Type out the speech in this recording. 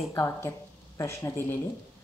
एका वाक्यात प्रश्न दिलेले.